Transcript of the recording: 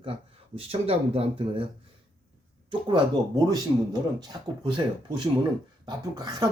그러니까 시청자분들한테 그래요. 조금이라도 모르신 분들은 자꾸 보세요. 보시면은 나쁠 거 하나도.